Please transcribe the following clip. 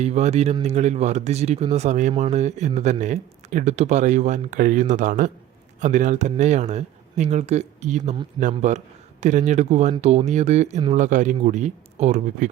ദൈവാധീനം നിങ്ങളിൽ വർദ്ധിച്ചിരിക്കുന്ന സമയമാണ് എന്ന് തന്നെ എടുത്തു പറയുവാൻ കഴിയുന്നതാണ്. അതിനാൽ തന്നെയാണ് നിങ്ങൾക്ക് ഈ നമ്പർ തിരഞ്ഞെടുക്കുവാൻ തോന്നിയത് എന്നുള്ള കാര്യം കൂടി ഓർമ്മിപ്പിക്കുന്നു.